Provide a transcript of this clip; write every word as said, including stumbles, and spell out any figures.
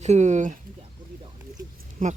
คือ มัก